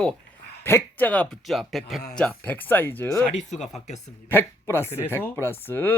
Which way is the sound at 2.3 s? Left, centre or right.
Left.